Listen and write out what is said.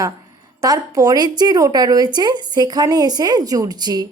তারপরের যে রোটা রয়েছে সেখানে এসে জুড়ছি।